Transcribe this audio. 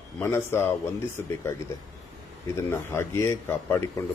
ಮನಸ ವಂದಿಸಬೇಕಾಗಿದೆ. ಇದನ್ನ ಹಾಗೆಯೇ ಕಾಪಾಡಿಕೊಂಡು.